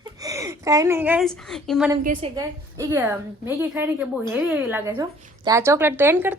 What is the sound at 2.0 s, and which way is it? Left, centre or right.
A woman's voice, centre.